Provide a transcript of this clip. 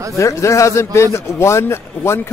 There hasn't been one.